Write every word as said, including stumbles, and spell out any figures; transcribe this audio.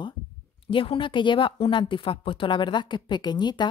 Y es una que lleva un antifaz puesto, la verdad es que es pequeñita.